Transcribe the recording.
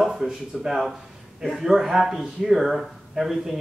Selfish. It's about if you're happy here, everything